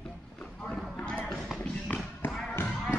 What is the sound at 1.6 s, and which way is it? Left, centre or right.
Tap, left.